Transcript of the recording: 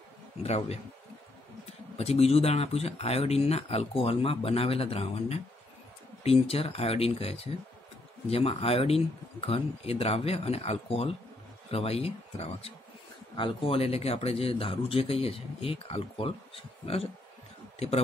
દ્રાવ્ય. પછી બીજું ઉદાહરણ આપ્યું છે, આયોડિનના આલ્કોહોલમાં બનાવેલા દ્રાવણને ટિંચર આયોડિન કહે છે, જેમાં આયોડિન ઘન એ દ્રાવ્ય અને આલ્કોહોલ પ્રવાહી એ દ્રાવક છે. આલ્કોહોલ એટલે કે આપણે જે દારૂ જે કહીએ છીએ એ એક આલ્કોહોલ છે, બરાબર છે. તે.